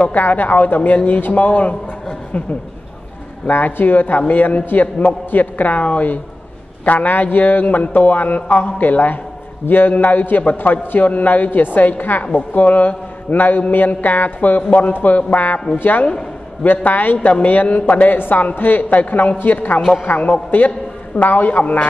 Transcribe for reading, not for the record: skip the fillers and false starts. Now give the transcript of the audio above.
ក៏កើតដែរ ឲ្យតែមានញីឈ្មោលណា ជឿថាមានជាតិមុខជាតិក្រោយ។ កាលណាយើងមិនទាន់អស់កិលេស យើងនៅជាបុថុជ្ជន នៅជាសេខៈបុគ្គល នៅមានការធ្វើបុណ្យធ្វើបាប អញ្ចឹងវាតែងតែមានបដិសន្ធិទៅក្នុងជាតិខាងមុខខាងមុខទៀត ដោយអំណាច។